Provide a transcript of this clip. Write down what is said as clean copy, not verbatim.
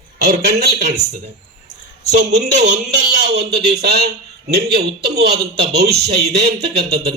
ಅವ್ರ ಕಣ್ಣಲ್ಲಿ ಕಾಣಿಸ್ತದೆ. ಸೊ ಮುಂದೆ ಒಂದಲ್ಲ ಒಂದು ದಿವಸ ನಿಮಗೆ ಉತ್ತಮವಾದಂಥ ಭವಿಷ್ಯ ಇದೆ ಅಂತಕ್ಕಂಥದ್ದನ್ನು.